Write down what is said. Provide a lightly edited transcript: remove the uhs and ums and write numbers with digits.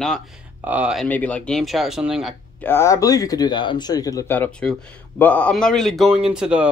Not, and maybe like GameChat or something. I believe you could do that. I'm sure you could look that up too. But I'm not really going into the